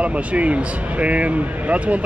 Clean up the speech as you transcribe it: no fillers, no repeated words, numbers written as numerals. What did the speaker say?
Of machines, and that's one